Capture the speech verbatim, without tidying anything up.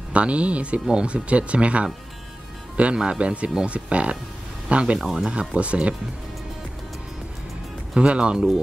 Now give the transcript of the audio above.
ตอนนี้ สิบโมงสิบเจ็ดใช่ไหมครับ เลื่อนมาเป็น สิบโมงสิบแปด ตั้งเป็น on นะครับ กด save เพื่อนๆลองดู